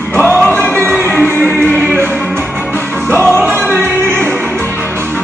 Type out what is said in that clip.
Only me, only me.